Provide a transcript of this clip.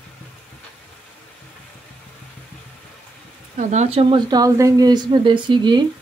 आधा चम्मच डाल देंगे इसमें देसी घी।